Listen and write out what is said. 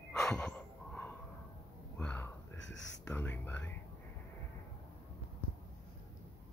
Wow, this is stunning, buddy.